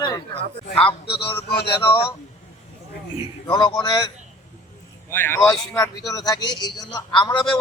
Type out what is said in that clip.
খাদ্যদ্রব্য যেন জনগণের ক্রয় সীমার ভিতরে থাকে, এই জন্য আমরা।